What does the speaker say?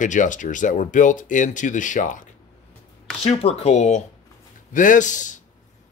Adjusters that were built into the shock. Super cool. This